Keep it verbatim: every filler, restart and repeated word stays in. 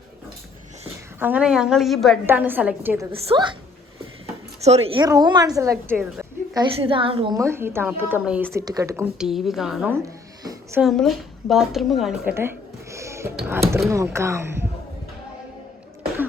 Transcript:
അങ്ങനെ ഞങ്ങൾ ഈ ബെഡാണ് സെലക്ട് ചെയ്തത്. സോ സോറി, ഈ റൂമാണ് സെലക്ട് ചെയ്തത്. ഗൈസ്, ഇതാണ് റൂം. ഈ തണുപ്പത്ത് നമ്മൾ എ സി ഇട്ട് കിടക്കും, ടി വി കാണും. സോ നമ്മൾ ബാത്റൂം കാണിക്കട്ടെ. ബാത്റൂം നോക്കാം.